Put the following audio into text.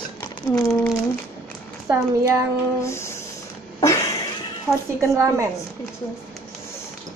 Samyang hot chicken ramen. Speechless.